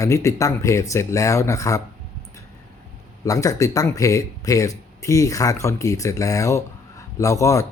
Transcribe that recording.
อันนี้ติดตั้งเพจเสร็จแล้วนะครับ หลังจากติดตั้งเพจที่คานคอนกรีตเสร็จแล้ว เราก็